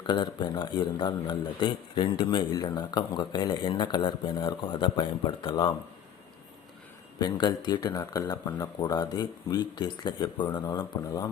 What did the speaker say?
Colour பேனா இருந்தால் நல்லது. ரெண்டுமே இல்லைனாக்கா உங்கள் கையில் என்ன கலர் பேனா இருக்கோ அதை பயன்படுத்தலாம். பெண்கள் தீட்டு நாட்களில் பண்ணக்கூடாது. வீக் டேஸில் எப்போ வேணும்னாலும் பண்ணலாம்.